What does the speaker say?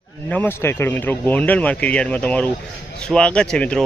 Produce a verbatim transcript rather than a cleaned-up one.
નમસ્કાર ખેડૂત મિત્રો, ગોંડલ માર્કેટ યાર્ડમાં તમારું સ્વાગત છે મિત્રો.